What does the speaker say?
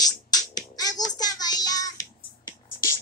Me gusta bailar.